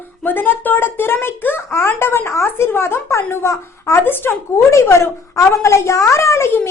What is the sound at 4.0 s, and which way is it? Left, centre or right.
Speech, left.